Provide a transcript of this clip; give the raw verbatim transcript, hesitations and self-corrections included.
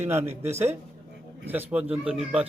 নির্দেশে শেষ পর্যন্ত নির্বাচন।